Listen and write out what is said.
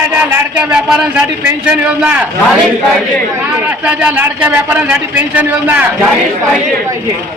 लाडक्या व्यापाऱ्यांसाठी पेन्शन योजना. महाराष्ट्राच्या लाडक्या व्यापाऱ्यांसाठी पेन्शन योजना.